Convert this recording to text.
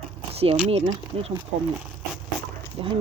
เสียวมีดนะ มีดคมๆ เนี่ย เดี๋ยวให้